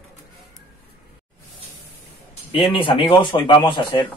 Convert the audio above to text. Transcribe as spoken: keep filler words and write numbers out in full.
Bien, mis amigos, hoy vamos a hacer